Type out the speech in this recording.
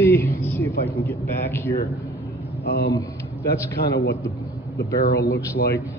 See if I can get back here. That's kind of what the barrel looks like.